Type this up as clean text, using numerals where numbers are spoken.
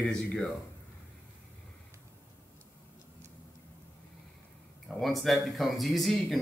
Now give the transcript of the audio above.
As you go. Now once that becomes easy, you can